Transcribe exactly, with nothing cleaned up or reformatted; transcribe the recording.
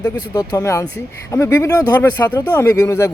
কিছু তথ্য আমি আনছি। আমি বিভিন্ন ধর্মের ছাত্র, তো আমি বিভিন্ন জায়গায়।